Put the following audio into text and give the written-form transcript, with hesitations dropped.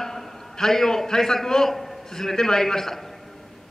対応、対策を進めてまいりました。